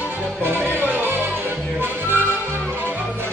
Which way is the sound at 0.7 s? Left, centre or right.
Right.